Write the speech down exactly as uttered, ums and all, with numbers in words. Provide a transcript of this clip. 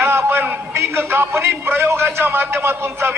आपण पीक कापणी प्रयोगाच्या माध्यमातूनचा.